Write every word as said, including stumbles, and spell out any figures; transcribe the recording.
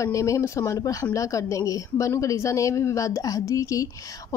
करने में मुसलमानों पर हमला कर देंगे। बनु कुरैज़ा ने भी बदअहदी की।